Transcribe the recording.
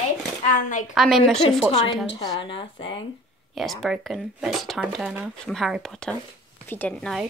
And like I made most of the fortune time tellers. Turner thing. Yeah, it's broken, but it's a time turner from Harry Potter, if you didn't know.